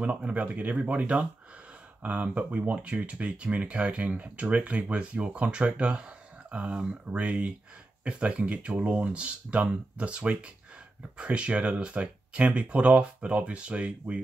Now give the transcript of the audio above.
We're not going to be able to get everybody done, but we want you to be communicating directly with your contractor re if they can get your lawns done this week. I'd appreciate it if they can be put off, but obviously we